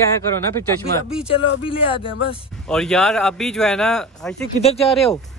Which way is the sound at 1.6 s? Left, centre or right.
Centre.